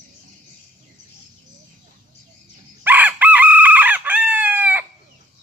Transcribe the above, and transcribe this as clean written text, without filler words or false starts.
(no speech)